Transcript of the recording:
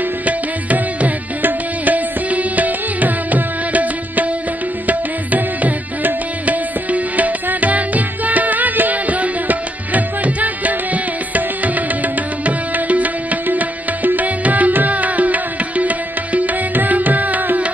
नजर लग वैसी ना मार झुमरा, नजर लग वैसी। साडा निक्का जिहा ढोला कोई ठग वैसी। वे ना मार झुमरा, वे ना मार, वे ना मार।